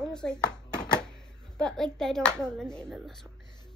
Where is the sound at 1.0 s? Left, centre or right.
Centre.